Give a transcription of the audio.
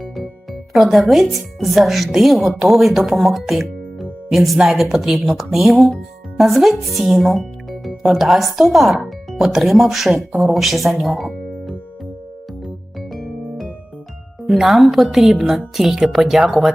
Продавець завжди готовий допомогти. Він знайде потрібну книгу, назве ціну, продасть товар, отримавши гроші за нього. Нам потрібно тільки подякувати.